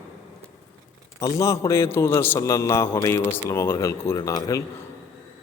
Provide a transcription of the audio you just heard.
அல்லாஹுடைய தூதர் ஸல்லல்லாஹு அலைஹி வஸல்லம் அவர்கள் கூறினார்கள்.